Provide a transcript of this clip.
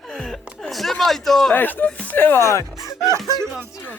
Trzymaj to! Weź to trzymaj! Trzymam, trzymam.